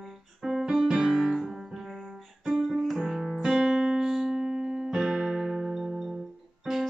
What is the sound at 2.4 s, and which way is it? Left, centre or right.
Music, centre.